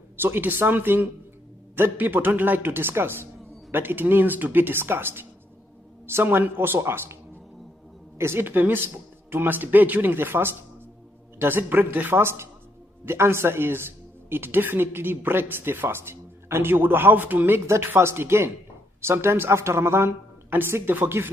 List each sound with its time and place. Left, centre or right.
0.2 s speech: right
8.2 s speech: right